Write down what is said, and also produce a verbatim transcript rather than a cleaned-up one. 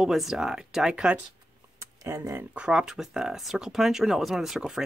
Was uh, die cut and then cropped with a circle punch, or no, it was one of the circle frames.